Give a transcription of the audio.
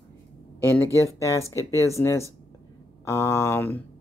In the gift basket business.